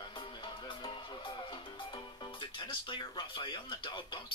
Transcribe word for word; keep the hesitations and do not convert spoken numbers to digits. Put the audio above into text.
The tennis player Rafael Nadal bumps.